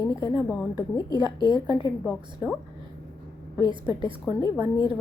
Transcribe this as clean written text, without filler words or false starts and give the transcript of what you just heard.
దేనికైనా బాగుంటుంది. ఇలా ఎయిర్ కంటెంట్ బాక్స్లో వేసి పెట్టేసుకోండి. 1 ఇయర్.